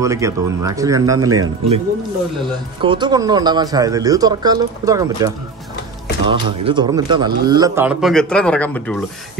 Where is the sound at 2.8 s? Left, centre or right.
Centre.